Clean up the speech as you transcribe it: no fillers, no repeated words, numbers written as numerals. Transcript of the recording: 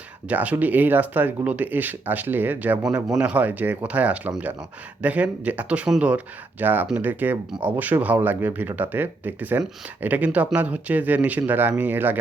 যে আসলে এই রাস্তাগুলোতে আসলে যে মনে মনে হয় যে কোথায় আসলাম যেন। দেখেন যে এত সুন্দর, যা আপনাদেরকে অবশ্যই ভালো লাগবে ভিডিওটাতে দেখতেছেন। এটা কিন্তু আপনার হচ্ছে যে নিশিন্দারা, আমি এর আগে।